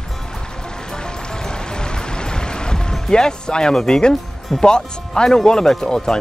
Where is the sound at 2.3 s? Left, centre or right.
Centre.